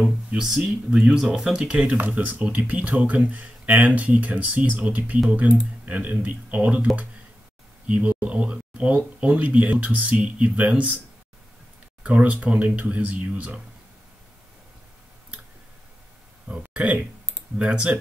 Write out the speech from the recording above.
You see the user authenticated with his OTP token, and he can see his OTP token, and in the audit log he will only be able to see events corresponding to his user. Okay, that's it.